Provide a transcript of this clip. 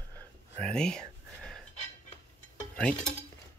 Ready? Right.